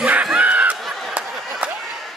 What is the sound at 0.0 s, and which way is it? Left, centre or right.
Snicker, centre.